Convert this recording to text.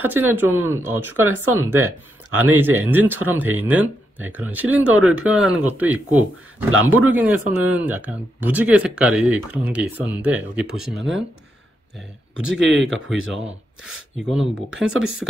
사진을 좀 추가를 했었는데 안에 이제 엔진처럼 돼 있는 그런 실린더를 표현하는 것도 있고, 람보르기니에서는 약간 무지개 색깔이 그런 게 있었는데 여기 보시면은 무지개가 보이죠. 이거는 뭐 팬 서비스가